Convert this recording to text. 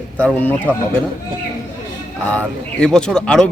তার অন্যথা হবে না। আর এবছর আরও।